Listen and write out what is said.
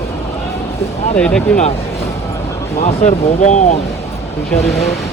আর এটা কি মাছ? মাছের ভুবন, ফিশারি।